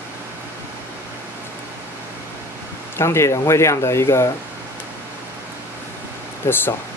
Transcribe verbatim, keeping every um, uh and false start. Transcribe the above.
钢铁人会亮的一个的手。